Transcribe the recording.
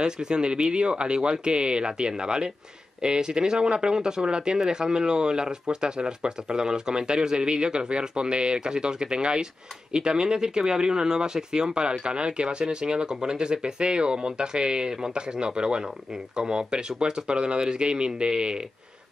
La descripción del vídeo, al igual que la tienda, ¿vale? Si tenéis alguna pregunta sobre la tienda, dejádmelo en las respuestas, perdón, en los comentarios del vídeo, que los voy a responder casi todos los que tengáis. Y también decir que voy a abrir una nueva sección para el canal que va a ser enseñando componentes de PC o montajes no, pero bueno, como presupuestos para ordenadores gaming de